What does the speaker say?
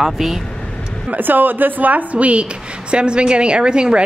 Coffee. So this last week, Sam's been getting everything ready.